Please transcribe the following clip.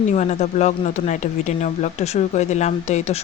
New another blog, নতুন একটা video নিয়ে ব্লগটা শুরু করে দিলাম। তো এই তো।